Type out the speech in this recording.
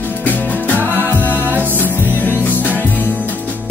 Our spirits drained.